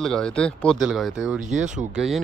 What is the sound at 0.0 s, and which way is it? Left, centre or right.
Speech, centre.